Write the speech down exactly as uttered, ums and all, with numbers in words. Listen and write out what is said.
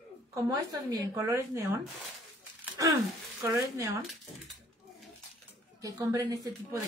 Como estos, miren, colores neón. Colores neón. Que compren este tipo de